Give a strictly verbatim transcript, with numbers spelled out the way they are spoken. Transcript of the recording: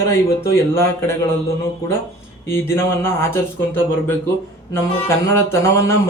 ಇವತ್ತು ಎಲ್ಲ ಕಡೆಗಳಲ್ಲೂ ಕೂಡ ಈ ದಿನವನ್ನು ಆಚರಿಸ್ಕೊತ ಬರಬೇಕು. ನಮ್ಮ ಕನ್ನಡತನವನ್ನು.